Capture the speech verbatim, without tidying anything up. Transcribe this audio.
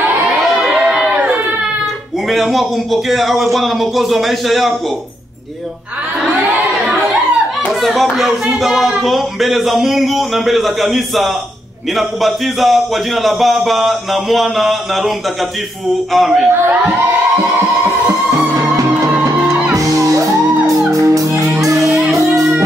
Umeamua kumpokea awe Bwana na Mwokozi wa maisha yako? Ndio. Kwa sababu ya ushuhuda wako mbele za Mungu na mbele za kanisa, ninakubatiza kwa jina la Baba na Mwana na Roho Mtakatifu. Amen.